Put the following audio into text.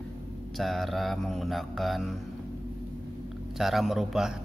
Cara merubah.